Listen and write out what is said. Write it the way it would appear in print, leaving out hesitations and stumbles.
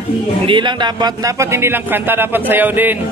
Hindi lang dapat hindi lang kanta, dapat sayaw din.